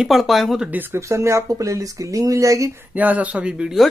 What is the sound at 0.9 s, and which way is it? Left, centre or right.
Speech, right.